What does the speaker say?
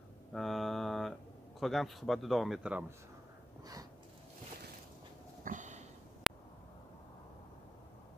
Qolgan suhbatni davom ettiramiz.